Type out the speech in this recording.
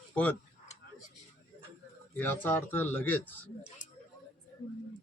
पण याचा अर्थ लगेच.